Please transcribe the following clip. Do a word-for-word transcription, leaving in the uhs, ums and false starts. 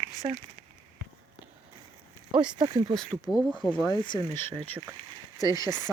Все. Ось так він поступово ховається в мішечок. Це я ще.